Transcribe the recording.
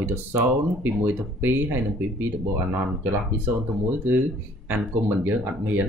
ទៅ0ពី1ទៅ2ហើយនិងពី2ទៅបូកអនន្តចន្លោះពី0ទៅ1គឺអនុគមន៍មិនយើងអត់មាន។